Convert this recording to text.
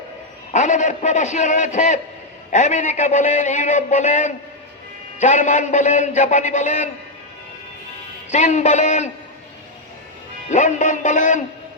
আমাদের প্রবাসীরা রয়েছে, আমেরিকা বলেন, ইউরোপ বলেন, জার্মান বলেন, জাপানি বলেন, চীন বলেন, লন্ডন বলেন।